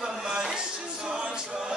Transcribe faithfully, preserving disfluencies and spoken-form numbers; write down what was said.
But my issues aren't yours.